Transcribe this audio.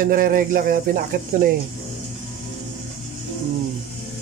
Nireregla kaya pinakit ko na eh.